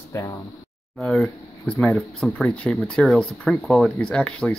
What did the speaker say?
Down. Though it was made of some pretty cheap materials, the print quality is actually